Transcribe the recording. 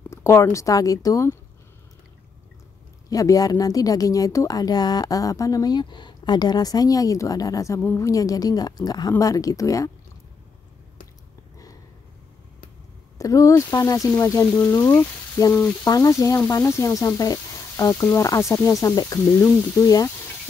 Cornstarch itu ya, biar nanti dagingnya itu ada apa namanya, ada rasanya gitu, ada rasa bumbunya, jadi nggak hambar gitu ya. Terus panasin wajan dulu, yang panas ya, yang panas yang sampai keluar asapnya sampai kembelung gitu ya.